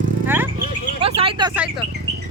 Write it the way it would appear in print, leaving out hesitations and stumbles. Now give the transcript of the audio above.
হ্যাঁ, ও সাইড দাও, সাইড দাও।